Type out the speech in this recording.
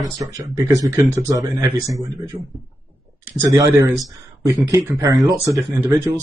Structure because we couldn't observe it in every single individual. And so the idea is we can keep comparing lots of different individuals.